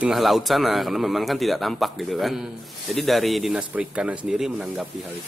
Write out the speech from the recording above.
Tengah laut sana karena memang kan tidak tampak gitu kan. Jadi dari Dinas Perikanan sendiri menanggapi hal itu.